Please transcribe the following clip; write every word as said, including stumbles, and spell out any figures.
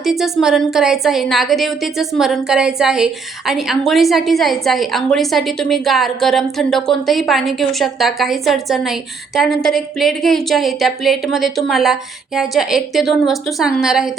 तिचं स्मरण करायचं आहे, नागदेवतेचं स्मरण करायचं आहे आणि आंघोळीसाठी जायचं आहे. आंघोळीसाठी तुम्ही गार, गरम, थंड कोणतंही पाणी घेऊ शकता, काहीच अडचण नाही. त्यानंतर एक प्लेट घ्यायची आहे. त्या प्लेटमध्ये तुम्हाला ह्या ज्या एक ते दोन वस्तू सांगणार आहेत.